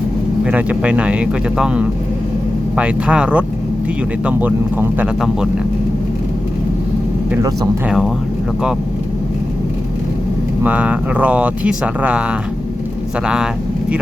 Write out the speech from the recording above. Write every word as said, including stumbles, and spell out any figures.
เวลาจะไปไหนก็จะต้อง ไปท่ารถที่อยู่ในตำบลของแต่ละตำบลนะ เป็นรถสองแถวแล้วก็ มารอที่ศาลา ศาลาที่